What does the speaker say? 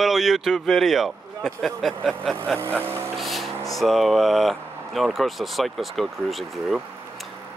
Little YouTube video. So, no, of course the cyclists go cruising through.